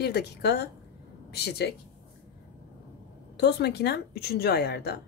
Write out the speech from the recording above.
1 dakika pişecek. Tost makinem 3. ayarda.